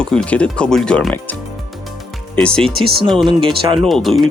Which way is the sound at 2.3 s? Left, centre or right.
Centre.